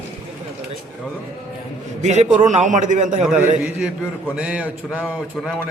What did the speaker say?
ಯಾವುದು? ಬಿಜೆಪಿ ಅವರು ನಾವು ಮಾಡಿದೀವಿ ಅಂತ ಹೇಳ್ತಾ ಇದ್ದಾರೆ. ಬಿಜೆಪಿಯವರು ಕೊನೆಯ ಚುನಾವಣೆ.